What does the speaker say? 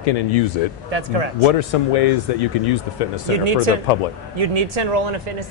In and use it. That's correct. What are some ways that you can use the fitness center for the public? You'd need to enroll in a fitness